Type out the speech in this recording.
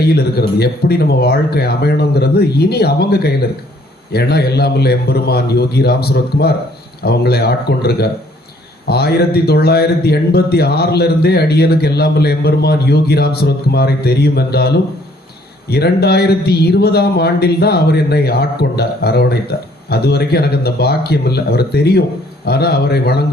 கையில் இருக்கிறது. எப்படி நம்ம வாழ்க்கை அமையணுங்கிறது இனி அவங்க கையில் இருக்கு. ஏன்னா எல்லாம் எம்பெருமான் யோகி ராம் சுரத்குமார் அவங்களை ஆட்கொண்டிருக்கார். 1986 இருந்தே அடியனுக்கு எல்லாம் வல்ல எம்பெருமான் யோகி ராம் சுரத்குமாரை தெரியும் என்றாலும் 2020ஆம் ஆண்டில் தான் அவர் என்னை ஆட்கொண்டார், அரவணைத்தார். அது வரைக்கும் எனக்கு அந்த பாக்கியம் இல்லை. அவர் தெரியும், ஆனால் அவரை வணங்க.